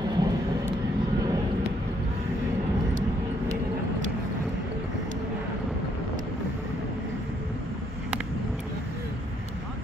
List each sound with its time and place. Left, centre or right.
0.0 s vehicle: centre